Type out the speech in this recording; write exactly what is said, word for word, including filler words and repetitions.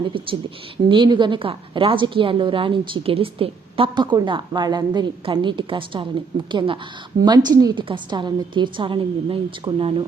అనిపించింది. నేను గనక రాజకీయాల్లో రాణించి గెలిస్తే తప్పకుండా వాళ్ళందరి కన్నీటి కష్టాలని, ముఖ్యంగా మంచినీటి కష్టాలను తీర్చాలని నిర్ణయించుకున్నాను.